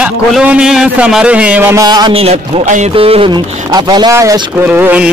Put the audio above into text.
يأكلوا من ثمره وما عملته أيديهم أفلا يشكرون.